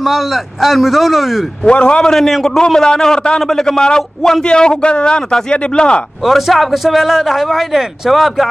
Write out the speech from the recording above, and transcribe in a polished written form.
Maalna aan midownow yidhi. War hoobana ninku dhuumadaana hortaana balika maalaw wantii oo ku gadadaana taas iyo dhiblaha. War shacabka Shabeellada Dhexe waxay dhaheen shabaabka.